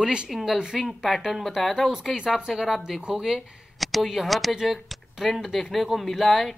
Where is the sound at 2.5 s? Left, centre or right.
Centre.